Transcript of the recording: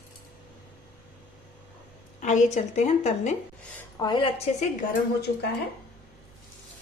आइए चलते हैं तलने। ऑयल अच्छे से गर्म हो चुका है।